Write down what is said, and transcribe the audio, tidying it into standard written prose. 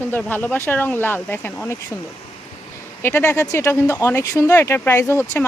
সুন্দর, ভালোবাসার রং লাল, দেখেন অনেক সুন্দর। এটা দেখাচ্ছি, এটাও কিন্তু অনেক সুন্দর। এটার প্রাইসও হচ্ছে।